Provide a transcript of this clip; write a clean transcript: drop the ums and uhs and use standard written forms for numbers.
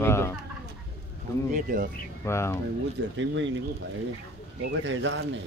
Vâng. Không giết được. Vâng. Mình muốn chuyển thanh minh thì cũng phải có cái thời gian này.